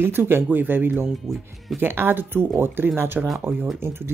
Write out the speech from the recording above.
Little can go a very long way. You can add 2 or 3 natural oil into this.